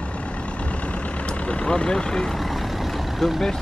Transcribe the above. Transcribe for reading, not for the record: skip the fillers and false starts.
Това беше. Какъв беше?